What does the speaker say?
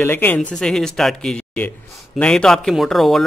लेके NC से ही start कीजिए, नहीं तो आपकी मोटर ओवरलोड।